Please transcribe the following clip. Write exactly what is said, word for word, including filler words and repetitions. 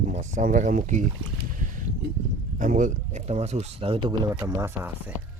মাছ আমরা কামু কি? আমি একটা মাছ উঠছে, আমি তো বললাম একটা মাছ আছে।